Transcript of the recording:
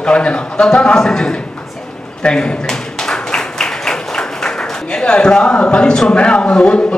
கலைஞனா அதைத்தான் நான் செஞ்சிருக்கேன். Thank you, thank you. நான் பதில் சொன்னேன். அவங்க.